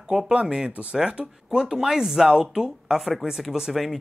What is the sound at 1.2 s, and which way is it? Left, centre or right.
Speech, right.